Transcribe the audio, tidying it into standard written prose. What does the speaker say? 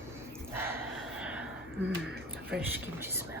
Fresh kimchi smell.